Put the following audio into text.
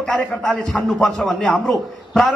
कार्यकर्ताले छान्नुपर्छ भन्ने हाम्रो।